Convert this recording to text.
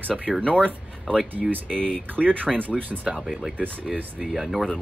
Up here north, I like to use a clear translucent style bait. Like this is the Northern